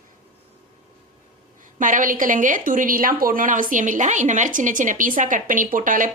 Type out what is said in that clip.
மரவள்ளிக்கிழங்கு துருவிலாம் போடணும்னு அவசியம் இல்லை. இந்த மாதிரி சின்ன சின்ன பீஸாக கட் பண்ணி போட்டாலே